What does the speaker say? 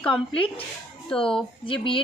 Complete. তো যে বিয়ে।